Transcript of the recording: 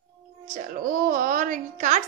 चलो और काट।